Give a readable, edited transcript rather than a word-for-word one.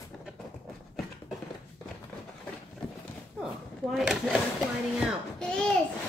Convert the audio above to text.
Oh, why is it not sliding out? It is.